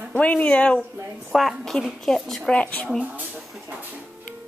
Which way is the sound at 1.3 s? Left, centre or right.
Centre.